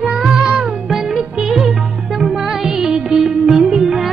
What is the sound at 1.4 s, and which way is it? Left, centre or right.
Music, centre.